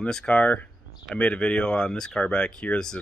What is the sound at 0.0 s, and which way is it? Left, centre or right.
Speech, centre.